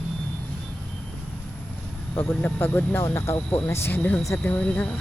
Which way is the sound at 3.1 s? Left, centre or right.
Left.